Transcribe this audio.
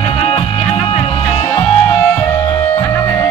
Con muốn đi ăn ốc hay uống trà sữa? Ăn ốc hay uống?